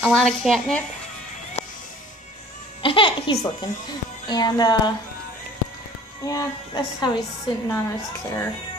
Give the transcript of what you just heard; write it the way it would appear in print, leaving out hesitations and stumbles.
A lot of catnip. He's looking. And yeah, that's how he's sitting on his chair.